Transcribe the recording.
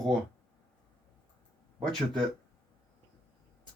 Бачите,